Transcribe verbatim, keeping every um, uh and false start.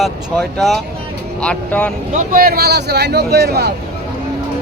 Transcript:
ছয়টা, আটটা। নব্বইয়ের মাল আছে ভাই, নব্বইয়ের মাল।